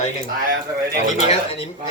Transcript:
หนึ่ง ตายครับ อันนี้มีแค่อันนี้